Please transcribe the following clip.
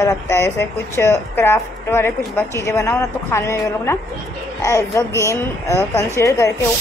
लगता है। ऐसे कुछ क्राफ्ट वाले कुछ चीज़ें बनाओ ना तो खाने में भी लोग ना as a game consider करके वो।